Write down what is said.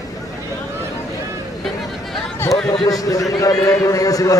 बहुत।